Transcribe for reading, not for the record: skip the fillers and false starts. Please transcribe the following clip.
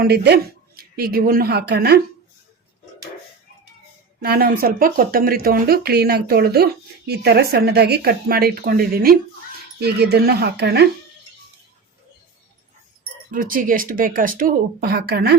ಕೊಂಡಿದ್ದೆ. ಈಗ ಇವನ್ನು ಹಾಕೋಣ. ನಾನು ಒಂದು ಸ್ವಲ್ಪ ಕೊತ್ತಂಬರಿ ತೊಗೊಂಡು ಕ್ಲೀನಾಗಿ ತೊಳೆದು ಈ ಥರ ಸಣ್ಣದಾಗಿ ಕಟ್ ಮಾಡಿ ಇಟ್ಕೊಂಡಿದ್ದೀನಿ. ಈಗ ಇದನ್ನು ಹಾಕೋಣ. ರುಚಿಗೆ ಎಷ್ಟು ಬೇಕಷ್ಟು ಉಪ್ಪು ಹಾಕೋಣ.